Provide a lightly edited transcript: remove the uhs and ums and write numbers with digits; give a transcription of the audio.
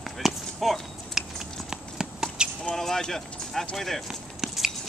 Ready? 4. Come on, Elijah. Halfway there.